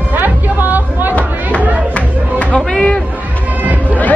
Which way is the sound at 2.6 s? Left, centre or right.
Centre.